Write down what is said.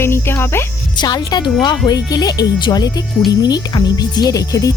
নিতে হবে। চালটা ধোয়া হয়ে গেলে এই জলেতে 20 মিনিট আমি ভিজিয়ে রেখে দিচ্ছি।